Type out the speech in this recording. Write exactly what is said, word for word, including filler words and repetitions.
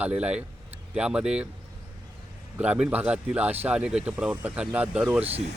आलेला आहे. त्यामध्ये ग्रामीण भागातील आशा आणि गटप्रवर्तकांना दरवर्षी.